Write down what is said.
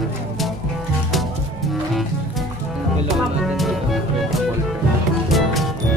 Kailangan natin ng red na ballpen.